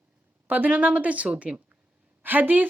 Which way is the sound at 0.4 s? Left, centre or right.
Right.